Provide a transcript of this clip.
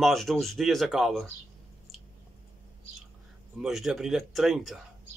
Mais 12 dias acaba. O mês de abril é 30.